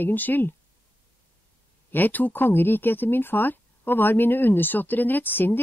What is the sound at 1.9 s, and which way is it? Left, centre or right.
Speech, left.